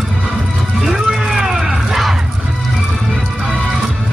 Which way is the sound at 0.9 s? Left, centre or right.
Centre.